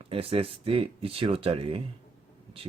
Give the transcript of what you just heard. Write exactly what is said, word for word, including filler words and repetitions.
SSD 이백칠십오짜리.